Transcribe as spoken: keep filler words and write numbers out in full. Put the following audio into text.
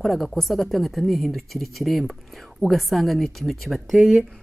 Agakosa gato nkahita nihindukira ikiremba, ugasanga ni ikintu kibateye.